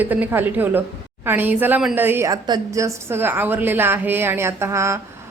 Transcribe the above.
त्यांनी खाली ठेवलं. आणि चला मंडळी, आत्ता जस्ट सगळं आवरलेलं आहे आणि आता हा.